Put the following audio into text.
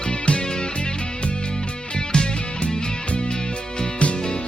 (no speech)